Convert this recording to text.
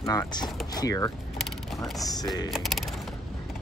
Not here. Let's see.